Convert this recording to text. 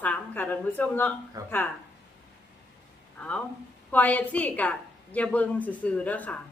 3ค่ะท่านผู้ชมเนาะ ครับ ค่ะ เอาพอ FC กะอย่าเบิ่งซื่อๆเด้อค่ะ